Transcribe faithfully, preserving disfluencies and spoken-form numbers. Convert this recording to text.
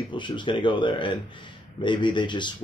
She was gonna go there, and maybe they just.